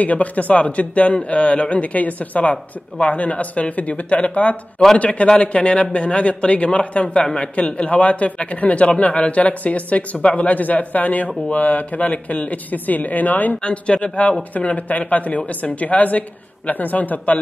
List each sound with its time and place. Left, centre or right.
0.0 s a man's voice: left
13.7 s a man's voice: left